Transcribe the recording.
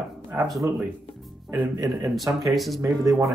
Absolutely. And in some cases, maybe they want to